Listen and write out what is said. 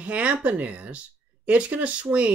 Happen is it's going to swing.